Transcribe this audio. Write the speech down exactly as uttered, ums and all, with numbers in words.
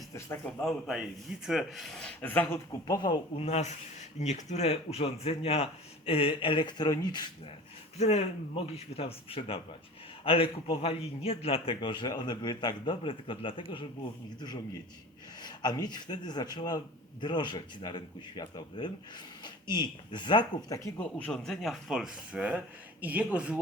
Też taką małą tajemnicę. Zachód kupował u nas niektóre urządzenia elektroniczne, które mogliśmy tam sprzedawać. Ale kupowali nie dlatego, że one były tak dobre, tylko dlatego, że było w nich dużo miedzi. A miedź wtedy zaczęła drożeć na rynku światowym i zakup takiego urządzenia w Polsce i jego